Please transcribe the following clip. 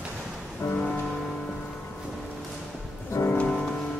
(no speech)